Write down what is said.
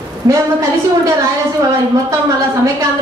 మేము కలిసి ఉంటే రాయలసీమ మొత్తం మళ్ళీ సమైక్యాంధ్ర.